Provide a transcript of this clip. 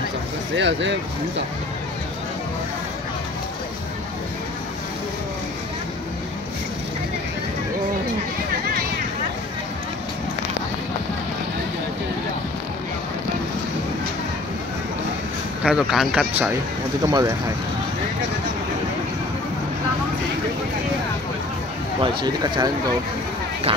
死啊死50。喺度揀桔仔，我哋今日嚟係圍住啲桔仔喺度揀。